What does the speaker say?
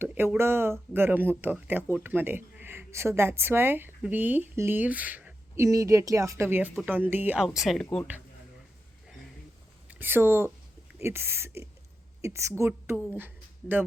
एवढं गरम होतं त्या कोटमध्ये. So that's why we leave immediately after we have put on the outside coat. So it's good to the.